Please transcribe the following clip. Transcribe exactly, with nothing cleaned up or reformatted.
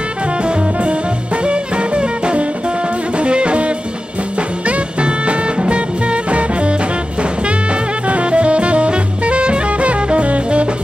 (no speech)